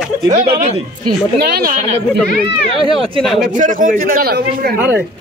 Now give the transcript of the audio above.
ନା ନା, ଅଛି ନା। ଆରେ।